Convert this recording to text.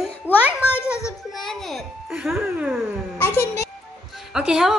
Why Marge has a planet? I can make. Okay, how